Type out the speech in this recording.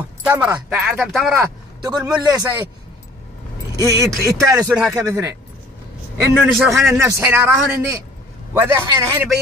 تمرة، تعرف تمرة تقول من ليس يتالسون هكذا اثنين. إنه نشرحون النفس حين أراهن إني وذا حين.